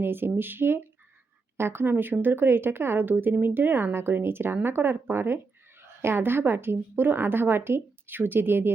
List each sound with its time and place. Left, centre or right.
0.0 s a woman's voice: right